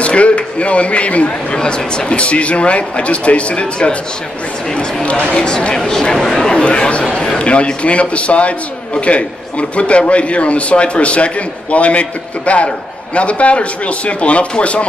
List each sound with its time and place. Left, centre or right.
0.0 s a man's voice: left
1.6 s a man's voice: left
5.0 s speech: left
5.8 s speech: centre
6.6 s a man's voice: left